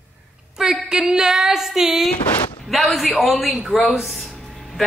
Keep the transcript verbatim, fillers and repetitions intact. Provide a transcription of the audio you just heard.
Freaking nasty! That was the only gross